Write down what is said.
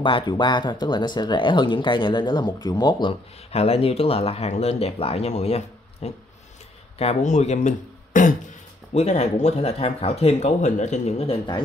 3,3 triệu thôi, tức là nó sẽ rẻ hơn những cây này lên đó là 1,1 triệu lận. Hàng like new tức là hàng lên đẹp lại nha mọi người nha. Đấy. K40 Gaming. Quý khách hàng cũng có thể là tham khảo thêm cấu hình ở trên những cái nền tảng.